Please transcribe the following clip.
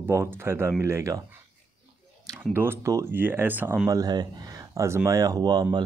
बहुत फ़ायदा मिलेगा। दोस्तों, ये ऐसा अमल है, आज़माया हुआ अमल।